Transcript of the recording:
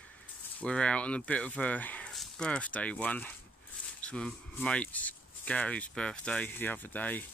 We're out on a bit of a birthday one. Some mates, Gary's birthday the other day.